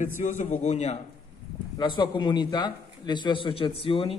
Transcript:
Prezioso Vogogna ha, la sua comunità, le sue associazioni.